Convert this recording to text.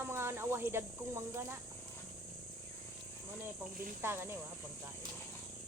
Mga naawahi dagkong mangga na. Mo na pangbinta gani wa pagkain.